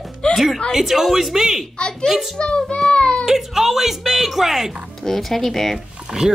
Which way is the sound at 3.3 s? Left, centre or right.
Centre.